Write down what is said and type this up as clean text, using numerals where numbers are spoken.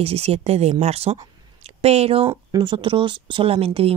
17 de marzo, pero nosotros solamente vimos.